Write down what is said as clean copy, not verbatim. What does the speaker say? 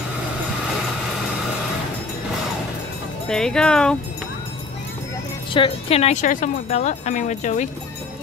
There you go. Sure. Can I share some with Bella? I mean with Joey.